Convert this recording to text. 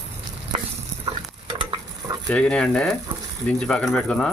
వేగినాయండి, దించి పక్కన పెట్టుకుందాం.